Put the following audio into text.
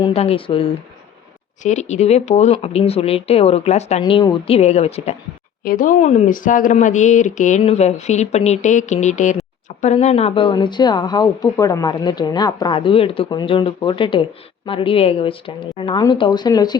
3 தான் கைஸ் வருது. சரி இதுவே போதும் அப்படின்னு சொல்லிட்டு ஒரு கிளாஸ் தண்ணியும் ஊற்றி வேக வச்சுட்டேன். ஏதோ ஒன்று மிஸ் ஆகுற மாதிரியே இருக்கேன்னு ஃபீல் பண்ணிகிட்டே கிண்டிகிட்டே இருந்தேன். அப்புறம் தான் ஞாபகம் வந்துச்சு, ஆஹா உப்பு போட மறந்துட்டேன்னு. அப்புறம் அதுவும் எடுத்து கொஞ்சோண்டு போட்டுட்டு மறுபடியும் வேக வச்சுட்டாங்க. நானும் 1000ல் வச்சு.